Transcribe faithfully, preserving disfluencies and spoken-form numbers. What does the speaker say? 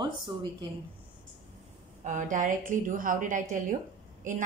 Also, we can uh, directly do, how did I tell you? In